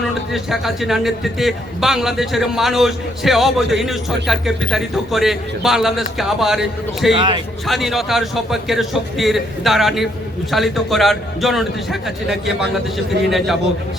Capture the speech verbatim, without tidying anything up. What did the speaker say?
জননেত্রী শেখ হাসিনার নেতৃত্বে বাংলাদেশের মানুষ সে অবৈধ ইউনূস সরকারকে বিতাড়িত করে বাংলাদেশকে আবার সেই স্বাধীনতার সপক্ষের শক্তির দ্বারা চালিত করার জননেত্রী শেখ হাসিনাকে বাংলাদেশে ফিরিয়ে নিয়ে যাব।